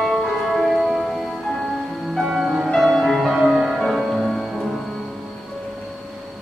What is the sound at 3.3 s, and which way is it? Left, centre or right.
Music, centre.